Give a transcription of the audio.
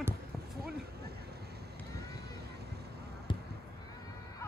Full.